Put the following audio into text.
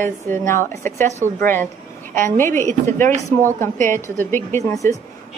Is now a successful brand, and maybe it's a very small compared to the big businesses.